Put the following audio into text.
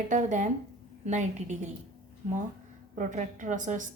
Greater than 90 degree. मग protractor असं.